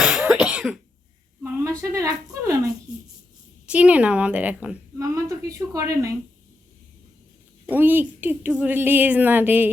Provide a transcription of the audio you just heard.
মাম্মার সাথে রাগ করলো নাকি? চিনে না আমাদের এখন। মাম্মা তো কিছু করে নাই। ওই একটু একটু করে লেজ না রে।